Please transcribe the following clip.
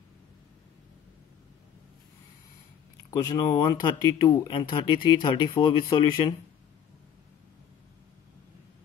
Question number 132 and 33, 34 with solution.